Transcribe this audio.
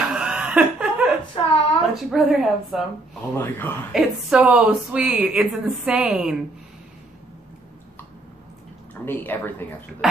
Let your brother have some. Oh my god. It's so sweet. It's insane. I'm going to eat everything after this.